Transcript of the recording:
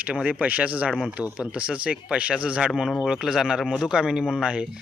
मध्ये पैशाचं झाड म्हणतो, पण तसंच एक पैशाचं झाड म्हणून ओळखलं जाणारं मधुकामिनी म्हणून आहे.